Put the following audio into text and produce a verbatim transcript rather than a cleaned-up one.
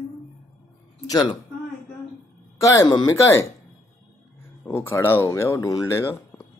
चलो, कहाँ है मम्मी, कहाँ है? वो खड़ा हो गया, वो ढूंढ लेगा।